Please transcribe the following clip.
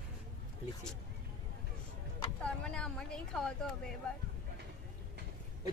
লিচি। তার মানে আমাকেই খাওয়াতে হবে এবার।